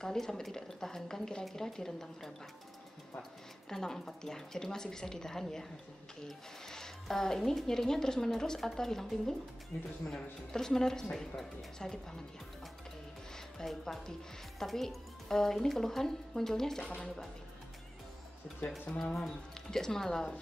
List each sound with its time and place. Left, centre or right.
0.0 s speech: centre
9.7 s speech: left
10.0 s speech: centre
13.6 s a woman's voice: centre
19.1 s speech: centre